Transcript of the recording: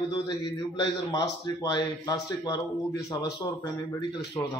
ٻڌو ته هي نيوبلائزر ماسڪ جيڪو آهي پلاسٽڪ وارو، اهو به اسان 200 روپئي ۾ ميڊيڪل اسٽور تان.